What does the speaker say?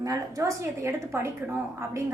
ஜோசியத்தை எடுத்து படிக்கணும் அப்படிங்கிற.